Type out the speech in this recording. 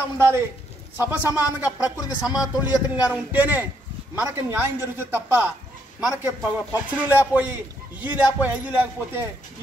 ఉండాలి. సమానంగా ప్రకృతి సమతుల్యతంగా ఉంటేనే మనకి న్యాయం జరుగుతుంది తప్ప మనకి పక్షులు లేకపోయి ఇవి లేకపోయి అయ్యి లేకపోతే.